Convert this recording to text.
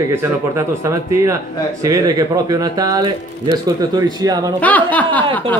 Che ci hanno portato stamattina, si vede che è proprio Natale, gli ascoltatori ci amano. Eccolo.